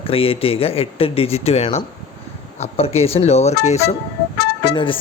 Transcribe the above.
Create ചെയ്യുക. 8 digit വേണം, upper കേസും ലോവർ കേസും പിന്നെ ഒരു.